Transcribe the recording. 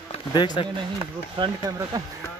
देख सकते नहीं, वो फ्रंट कैमरा का।